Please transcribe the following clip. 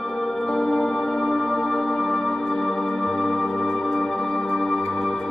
(no speech)